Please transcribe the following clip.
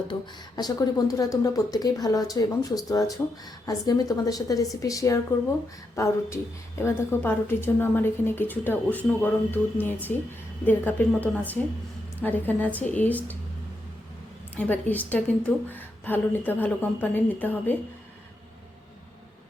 আশা করি বন্ধুরা তোমরা প্রত্যেকেই ভালো আছো এবং সুস্থ আছো। আজকে আমি তোমাদের সাথে রেসিপি শেয়ার করব পাউরুটি। এবার দেখো, পাউরুটির জন্য আমার এখানে কিছুটা উষ্ণ গরম দুধ নিয়েছি, 1.5 কাপের মতন আছে। আর এখানে আছে ইস্ট। এবার ইস্টটা কিন্তু ভালো কোম্পানির নিতে হবে।